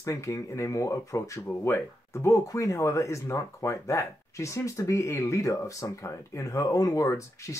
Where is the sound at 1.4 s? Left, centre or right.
Left.